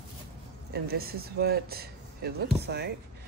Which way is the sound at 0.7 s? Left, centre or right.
Right.